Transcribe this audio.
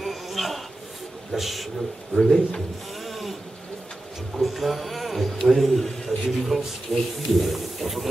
Lâche-le, réveille. Je proclame la délivrance.